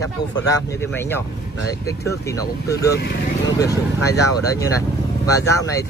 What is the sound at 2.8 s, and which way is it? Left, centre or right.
Speech, left.